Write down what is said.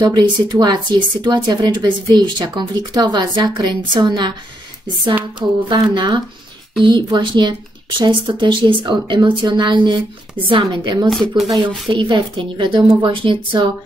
Dobrej sytuacji. Jest sytuacja wręcz bez wyjścia, konfliktowa, zakręcona, zakołowana i właśnie przez to też jest emocjonalny zamęt. Emocje pływają w te i we w te. Nie wiadomo właśnie, co